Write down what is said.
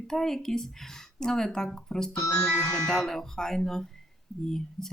Якісь, але так просто вони виглядали охайно і.